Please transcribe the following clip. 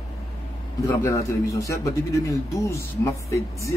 M te konn ap gade nan televizyon sèt, but depi 2012, m ap fè deal.